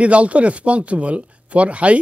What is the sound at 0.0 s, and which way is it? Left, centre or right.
A man's voice, right.